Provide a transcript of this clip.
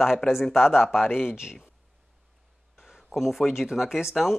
Está representada a parede. Como foi dito na questão,